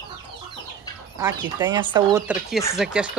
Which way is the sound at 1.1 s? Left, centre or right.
Centre.